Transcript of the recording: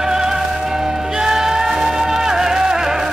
Yeah.